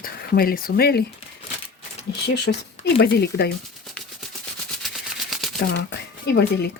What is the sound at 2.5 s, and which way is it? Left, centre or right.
Speech, left.